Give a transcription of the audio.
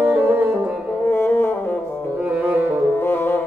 (no speech)